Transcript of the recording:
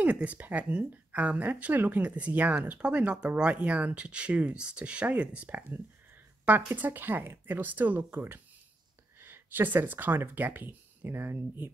Looking at this pattern, and actually looking at this yarn, it's probably not the right yarn to choose to show you this pattern, but it's okay. It'll still look good. It's just that it's kind of gappy, you know, and